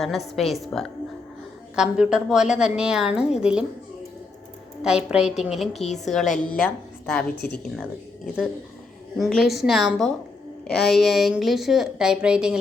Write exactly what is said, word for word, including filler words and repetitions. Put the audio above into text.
ആണ് space bar. Computer പോലെ തന്നെയാണ് ഇതിലും ടൈപ്പ് റൈറ്റിങ്ങിലും കീസുകളെല്ലാം സ്ഥാപിച്ചിരിക്കുന്നത്. ഇത് ഇംഗ്ലീഷിനാകുമ്പോൾ English type റൈറ്റിങ്ങിൽ.